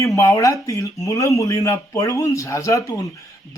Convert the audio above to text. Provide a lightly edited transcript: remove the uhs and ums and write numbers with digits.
मावळातील मुलं मुलींना पळवून जहाजातून.